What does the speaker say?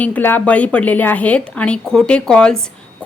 लिंकला बळी पडलेले आहेत आणि खोटे कॉल्स.